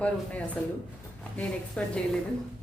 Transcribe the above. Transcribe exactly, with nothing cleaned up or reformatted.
ఉన్నాయి అసలు, నేను ఎక్స్పెక్ట్ చేయలేదు.